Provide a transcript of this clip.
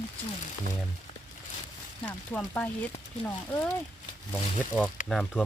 จุ่ม แม่น น้ำท่วมป่าเห็ดพี่น้องเอ้ย หม่องเห็ดออกน้ำท่วม